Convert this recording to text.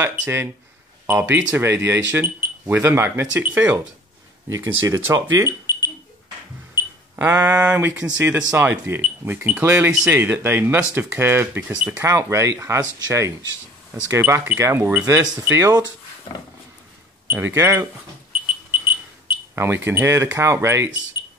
Reflecting our beta radiation with a magnetic field. You can see the top view and we can see the side view. We can clearly see that they must have curved because the count rate has changed. Let's go back again. We'll reverse the field. There we go. And we can hear the count rates.